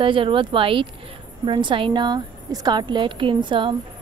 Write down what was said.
ज़रूरत white, burnt sienna, scarlet, crimson.